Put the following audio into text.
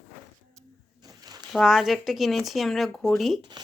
তো আজ একটা কিনেছি আমরা ঘড়ি।